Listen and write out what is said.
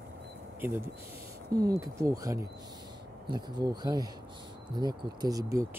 И да... Какво ухание? На какво ухание? На някои от тези билки.